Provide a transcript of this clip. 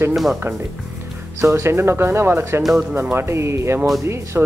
Send నొక్కండి. So send నొక్కగానే వాళ్ళకి send అవుతుంది అనమాట ఈ ఎమోజీ. సో